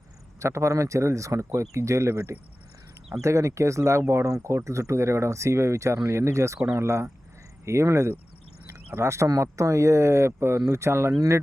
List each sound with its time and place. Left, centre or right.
0.3 s speech: right